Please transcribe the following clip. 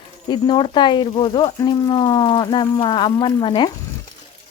ಇದು ನೋಡ್ತಾ ಇರ್ಬೋದು ನಮ್ಮ ಅಮ್ಮನ ಮನೆ.